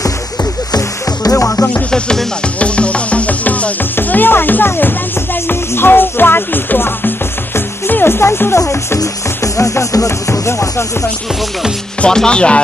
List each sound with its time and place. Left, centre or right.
0.7 s music: left
1.9 s music: centre; by 10.9 s left
12.0 s speech: centre